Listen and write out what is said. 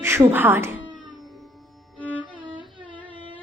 সুভার।